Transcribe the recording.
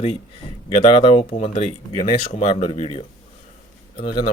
ഗതാഗത വകുപ്പ് മന്ത്രി ഗണേഷ് കുമാറിന്റെ ഒരു വീഡിയോ എന്ന് വെച്ചാൽ.